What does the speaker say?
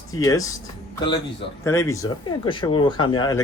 Jest Telewizor. Telewizor. Jego się uruchamia.